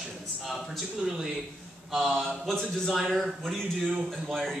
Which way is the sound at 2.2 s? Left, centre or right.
Centre.